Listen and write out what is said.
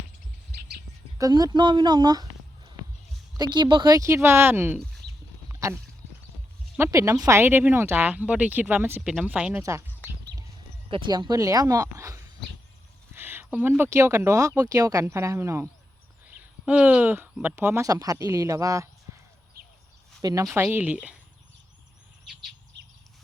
ก็งึดเนาะพี่น้องเนาะ แต่กี้บ่เคยคิดว่าอันมันเป็นนำไฟเด้พี่น้องจ๋า บ่ได้คิดว่ามันสิเป็นนำไฟเนาะจ้ะ ก็เถียงเพิ่นแล้วเนาะ ว่ามันบ่เกี่ยวกันดอก บ่เกี่ยวกันพะนะพี่น้อง เออ บัดพอมาสัมผัสอีหลีแล้วว่า เป็นนำไฟอีหลี